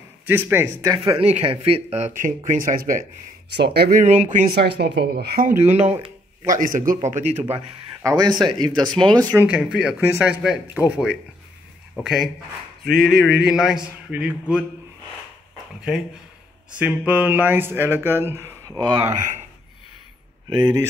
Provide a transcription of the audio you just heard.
This space definitely can fit a queen size bed. So every room queen size, no problem. How do you know what is a good property to buy? Ahwen said if the smallest room can fit a queen size bed, go for it. Okay, really, really nice, really good. Okay, simple, nice, elegant. Wow, really.